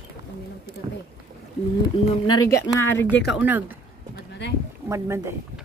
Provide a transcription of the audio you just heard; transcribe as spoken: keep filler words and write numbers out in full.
Uminom ti kape. Nariga nga arigay ka unag. Madmaday. Madmaday.